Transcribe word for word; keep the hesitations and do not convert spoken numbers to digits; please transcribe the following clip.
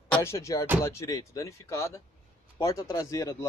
Caixa de ar do lado direito danificada, porta traseira do lado